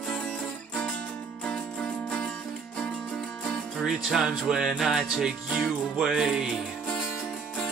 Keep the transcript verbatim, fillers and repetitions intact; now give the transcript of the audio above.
Three times when I take you away.